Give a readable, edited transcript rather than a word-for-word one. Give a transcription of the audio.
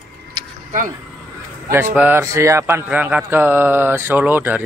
Kang. Guys, persiapan berangkat ke Solo dari